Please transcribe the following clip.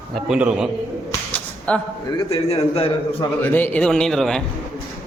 അപ്പൂന്റെ room. ആ. എനിക്ക് തെരിഞ്ഞ എന്തായാലും. ഇത് ഉണ്ണീന്റെ റൂമേ.